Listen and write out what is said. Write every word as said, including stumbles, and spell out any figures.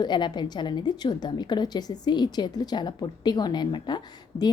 ఎలా పెంచాలనేది చూద్దాం. ఇక్కడ వచ్చేసేసి ఈ చేతులు చాలా పొట్టిగా ఉన్నాయన్నమాట. దీని.